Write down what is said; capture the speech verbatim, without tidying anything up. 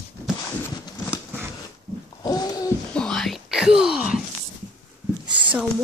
Oh my god! Someone.